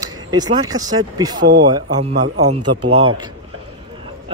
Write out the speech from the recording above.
It's like I said before on the blog.